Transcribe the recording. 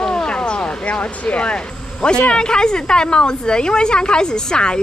盖起来。了解。对。我现在开始戴帽子了，因为现在开始下雨。